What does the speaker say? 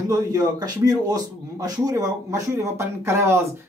یہِ کشمیٖر اوس مشہوٗر یِوان پنٕنۍ کرواز۔